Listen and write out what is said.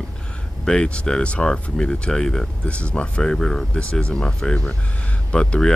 Baits that it's hard for me to tell you that this is my favorite or this isn't my favorite. But the